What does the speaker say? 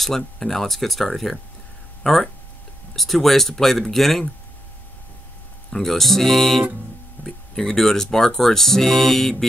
Excellent. And now let's get started here. All right. There's two ways to play the beginning. You can go C, B. You can do it as bar chords C, B.